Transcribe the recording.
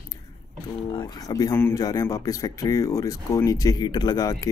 तो अभी हम जा रहे हैं वापस फैक्ट्री और इसको नीचे हीटर लगा के।